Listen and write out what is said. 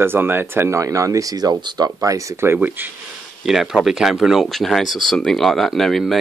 Says on there 10.99. This is old stock basically, which, you know, probably came from an auction house or something like that, knowing me.